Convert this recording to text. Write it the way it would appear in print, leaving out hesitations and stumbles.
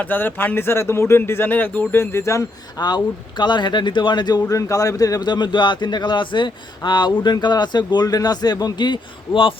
যাদের ফার্নিচার একদম উডেন ডিজাইনের, একদম wooden design, would colour হেটা নিতে পারেন। যে উডেন কালারের ভিতরে, এটার ভিতরে আপনার তিনটা কালার আছে, উডেন কালার আছে, গোল্ডেন আছে এবং কি ওয়াফ।